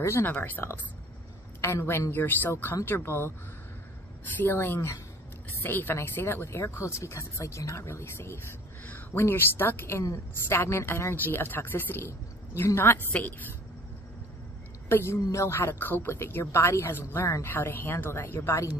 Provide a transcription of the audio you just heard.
Version of ourselves. And when you're so comfortable feeling safe, and I say that with air quotes because it's like you're not really safe. When you're stuck in stagnant energy of toxicity, you're not safe. But you know how to cope with it. Your body has learned how to handle that. Your body